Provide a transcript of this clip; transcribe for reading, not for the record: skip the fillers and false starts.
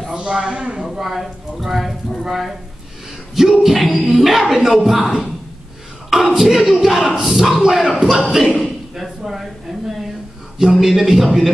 All right, all right, all right, all right. You can't marry nobody until you got somewhere to put them. That's right. Amen. Young man, let me help you.